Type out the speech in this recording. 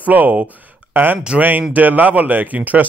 Flow and drained the lava lake. Interesting.